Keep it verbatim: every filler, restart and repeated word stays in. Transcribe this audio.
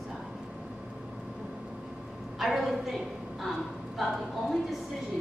Side. I really think, um, about the only decision.